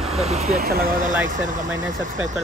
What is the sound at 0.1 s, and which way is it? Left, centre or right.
Speech, centre.